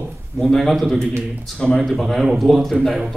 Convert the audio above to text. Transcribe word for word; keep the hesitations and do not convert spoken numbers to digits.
問題があった時に捕まえて、バカ野郎どうなってんだよと。